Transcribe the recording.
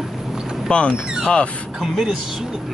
Bunk. Huff. Committed suicide.